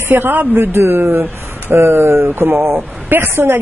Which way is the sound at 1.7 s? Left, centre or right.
Right.